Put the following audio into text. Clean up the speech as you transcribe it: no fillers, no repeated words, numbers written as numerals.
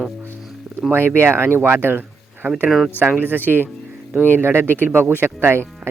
महिब्या आणि वादळ. हा मित्रांनो, चांगलीच अशी तुम्ही लढत देखील बघू शकताय.